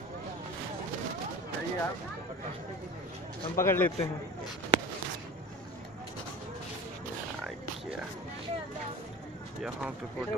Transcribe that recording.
हम पकड़ लेते हैं। क्या यहाँ पे फोटो।